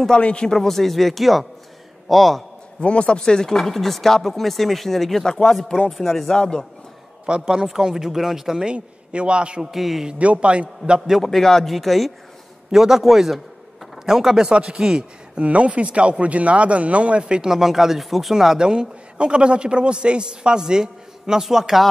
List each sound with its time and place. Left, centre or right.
0.2 s speech: left
0.5 s speech: centre
2.8 s speech: left
7.2 s a woman's voice: centre
8.6 s a woman's voice: right
9.6 s speech: centre
10.1 s a man's voice: right
11.2 s speech: centre
12.7 s speech: centre
14.5 s a woman's voice: right
17.6 s speech: centre
18.7 s a woman's voice: right